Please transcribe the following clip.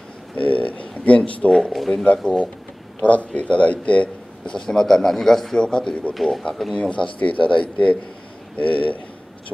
現地と連絡を取らせていただいて、そしてまた何が必要かということを確認をさせていただいて、